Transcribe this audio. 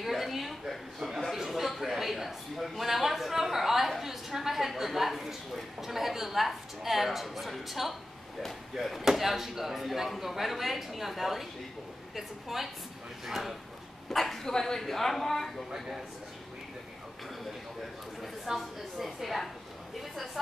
Bigger than you, you should feel pretty weightless. When I want to throw her, all I have to do is turn my head to the left, turn my head to the left, and sort of tilt, and down she goes. And I can go right away to knee on belly, get some points. I can go right away to the arm bar. If it's a self, stay back. If it's a self.